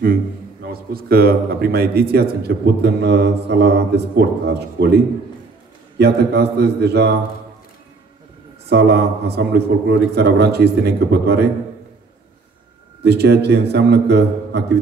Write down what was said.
Mi-au spus că la prima ediție ați început în sala de sport a școlii. Iată că astăzi deja sala ansamblului folcloric Țara Vrancei este neîncăpătoare. Deci ceea ce înseamnă că activitatea